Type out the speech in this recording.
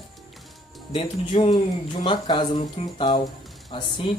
Dentro de uma casa, no quintal, assim.